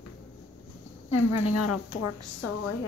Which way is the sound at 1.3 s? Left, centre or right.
Left.